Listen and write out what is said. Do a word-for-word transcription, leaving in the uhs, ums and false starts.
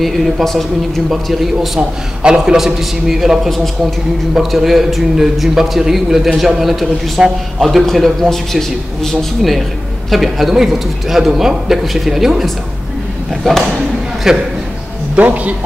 Est le passage unique d'une bactérie au sang, alors que la septicémie est la présence continue d'une bactérie, d'une, d'une bactérie ou d'un germe à l'intérieur du sang à deux prélèvements successifs. Vous vous en souvenez? Très bien. هادوما ils vont tout هادوما راكم شايفين عليهم انسى. D'accord? Très bien. Donc.